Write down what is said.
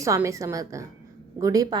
Swami Samarth. Gudi.